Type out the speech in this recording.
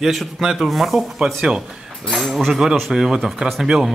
Я что тут на эту морковку подсел. Уже говорил, что я в красно-белом.